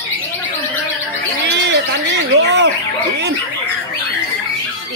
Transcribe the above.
Ini tanding, loh. Ini.